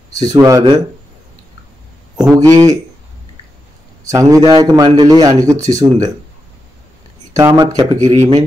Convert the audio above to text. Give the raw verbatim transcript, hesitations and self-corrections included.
සිසුවාද ඔහුගේ සංවිධායක මණ්ඩලයේ අනිකුත් සිසුන්ද ඉතාමත් කැපකිරීමෙන්.